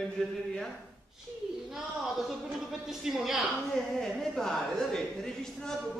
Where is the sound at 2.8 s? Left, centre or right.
Centre.